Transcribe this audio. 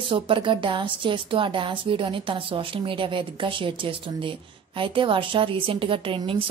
Super గా dance చేస్తూ ఆ డాన్స్ వీడియోని తన సోషల్ మీడియా వేదికగా షేర్ చేస్తుంది. అయితే వర్ష రీసెంట్ గా ట్రెండింగ్.